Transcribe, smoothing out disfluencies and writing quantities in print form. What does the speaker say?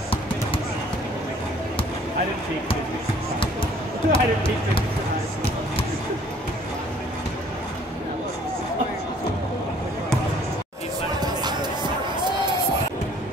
I didn't take physics. I didn't take physics.